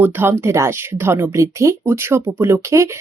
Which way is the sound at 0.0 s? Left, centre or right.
Right.